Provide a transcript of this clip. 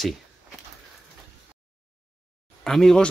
Sí. Amigos,